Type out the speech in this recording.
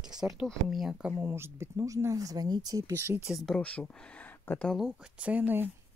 Сортов у меня, кому может быть нужно, звоните, пишите, сброшу каталог, цены.